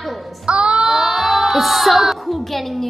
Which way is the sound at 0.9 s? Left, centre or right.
Centre.